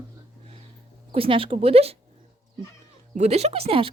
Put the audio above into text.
Вкусняшку будеш? Будеш вкусняшку?